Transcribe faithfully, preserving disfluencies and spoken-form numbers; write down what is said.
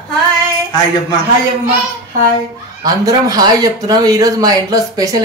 Hi hi చెప్పమా. Hi చెప్పమ్మా. Hi. అందరం hi చెప్తున్నాం. ఈ రోజు మా ఇంట్లో స్పెషల్.